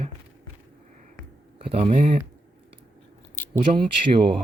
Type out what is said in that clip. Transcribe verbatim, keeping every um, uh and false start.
그 다음에 우정치료.